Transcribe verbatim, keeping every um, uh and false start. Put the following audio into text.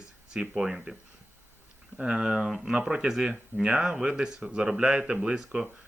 Ці поінти. Е, На протязі дня ви десь заробляєте близько.